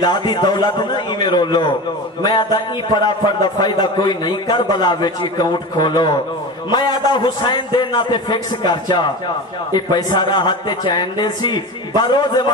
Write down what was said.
دی دولت نہ ایویں رولو۔ میں آہدا ایں پرافٹ دا فائدہ کوئی نہیں، کربلا وچ اکاؤنٹ کھولو۔ میں آہدا حسین دے ناں تے فکس کر چا، اے پیسہ راحت تے چین ݙیسی، بروز۔